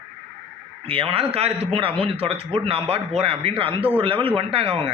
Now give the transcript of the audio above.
எவனாலும் காரி துப்புங்கடா, மூஞ்சி தொடச்சி போட்டு நான் பாட்டு போகிறேன் அப்படின்ற அந்த ஒரு லெவலுக்கு வந்துட்டாங்க அவங்க.